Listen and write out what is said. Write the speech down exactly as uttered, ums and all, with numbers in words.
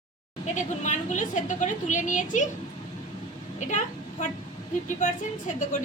এ দেখুন, মানগুলো সেদ্ধ করে তুলে নিয়েছি। এটা ফিফটি পার্সেন্ট সেদ্ধ করে।